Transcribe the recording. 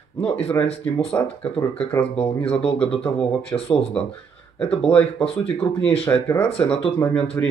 Но израильский Мусад, который как раз был незадолго до того вообще создан, это была их, по сути, крупнейшая операция на тот момент времени.